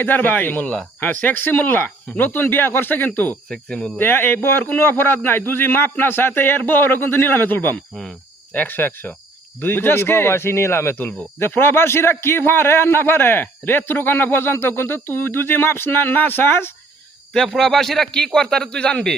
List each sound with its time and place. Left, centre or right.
0.0 s speech: left
3.5 s a man's voice: centre
3.9 s speech: left
17.3 s a man's voice: centre